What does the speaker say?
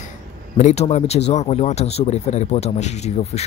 Mimi mwana michezo wako Liwata Super Defender, reporter Mashishi TV Official.